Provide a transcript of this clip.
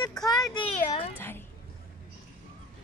A car there. Daddy.